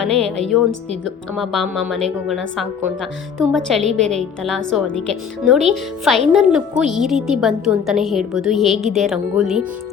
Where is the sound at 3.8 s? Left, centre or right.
Centre.